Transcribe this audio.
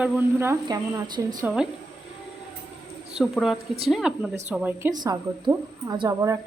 বন্ধুরা, কেমন আছেন সবাই? সুপ্রভাত কিচেনে আপনাদের সবাইকে স্বাগত। আজ আবার একটা